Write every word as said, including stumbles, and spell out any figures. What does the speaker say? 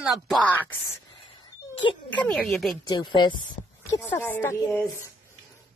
The box. Get, come here, you big doofus. Get so stuck. He is.